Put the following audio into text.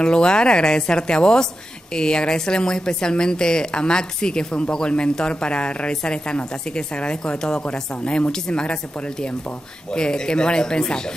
Lugar, agradecerte a vos y agradecerle muy especialmente a Maxi, que fue un poco el mentor para realizar esta nota. Así que les agradezco de todo corazón, ¿eh? Muchísimas gracias por el tiempo que me van a dispensar.